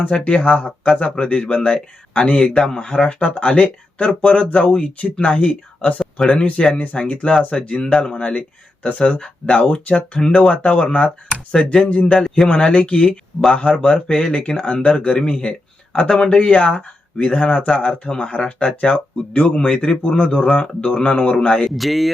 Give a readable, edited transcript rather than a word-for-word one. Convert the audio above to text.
साठी हा हक्काचा प्रदेश बनलाय आणि एकदा महाराष्ट्रात आले तर परत जाऊ इच्छित नाही, असं फडणवीस यांनी सांगितलं, असं जिंदाल म्हणाले. तसंच दावोसच्या थंड वातावरणात सज्जन जिंदाल हे म्हणाले की बाहर बर्फ है लेकिन अंदर गर्मी है. आता मंडळी, या विधानाचा अर्थ महाराष्ट्राच्या उद्योग मैत्रीपूर्ण धोरणांवरून आहे. जे.